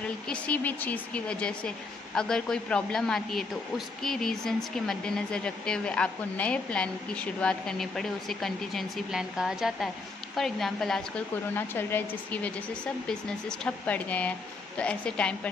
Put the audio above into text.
किसी भी चीज़ की वजह से अगर कोई प्रॉब्लम आती है तो उसकी रीजंस के मद्देनज़र रखते हुए आपको नए प्लान की शुरुआत करनी पड़े, उसे कंटीजेंसी प्लान कहा जाता है। फॉर एग्जांपल, आजकल कोरोना चल रहा है जिसकी वजह से सब बिजनेसेस ठप पड़ गए हैं, तो ऐसे टाइम पर।